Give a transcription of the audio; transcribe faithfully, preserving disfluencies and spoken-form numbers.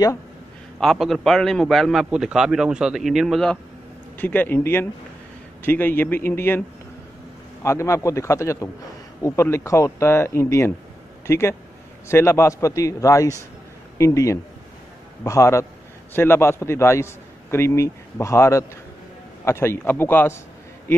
आप अगर पढ़ लें मोबाइल में, आपको दिखा भी रहा हूँ साथ इंडियन मज़ा, ठीक है, इंडियन, ठीक है, ये भी इंडियन। आगे मैं आपको दिखाता जाता हूँ, ऊपर लिखा होता है इंडियन, ठीक है, सेला बासमती राइस इंडियन भारत, सेला बासमती राइस क्रीमी भारत। अच्छा जी, अबुकास।